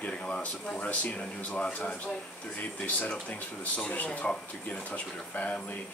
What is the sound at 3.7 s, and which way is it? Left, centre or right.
Speech, left.